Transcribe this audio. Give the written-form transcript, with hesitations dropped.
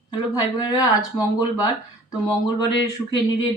Hello ভাই বোনেরা, আজ মঙ্গলবার। তো মঙ্গলবারের সুখের নীড়ের।